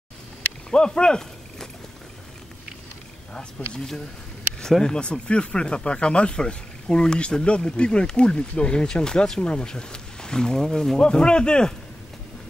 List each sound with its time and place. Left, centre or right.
0.7 s speech: centre
3.3 s speech: centre